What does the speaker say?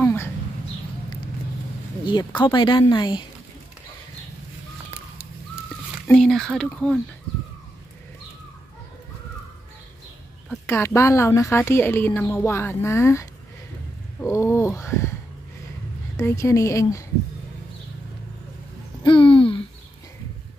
เหยียบเข้าไปด้านใน นี่นะคะทุกคน ผักกาดบ้านเรานะคะ ที่ไอรีนนำมาหว่านนะ โอ้ ได้แค่นี้เอง